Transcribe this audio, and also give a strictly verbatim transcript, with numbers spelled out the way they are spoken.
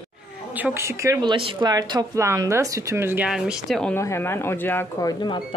Çok şükür bulaşıklar toplandı. Sütümüz gelmişti. Onu hemen ocağa koydum. Hatta